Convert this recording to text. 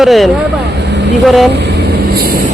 করেন? কি করেন?